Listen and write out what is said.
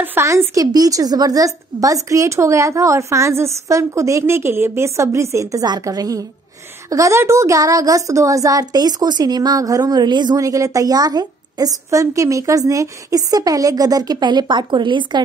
Fans के बीच जबरदस्त buzz create हो गया था और फैंस इस फिल्म को देखने के लिए बेसब्री से इंतजार कर रहे हैं। गदर 2 11 अगस्त 2023 को सिनेमा घरों में रिलीज होने के लिए तैयार है। इस फिल्म के मेकर्स ने इससे पहले गदर के पहले पार्ट को रिलीज कर।